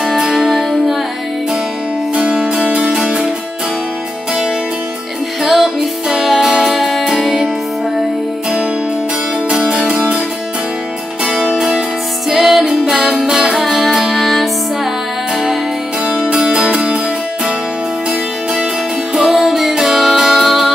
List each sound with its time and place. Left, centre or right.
0.2 s music: centre
0.5 s music: centre
2.1 s music: right
5.4 s music: centre
9.5 s music: right
11.2 s music: right
12.3 s music: centre
16.1 s music: right
19.1 s music: centre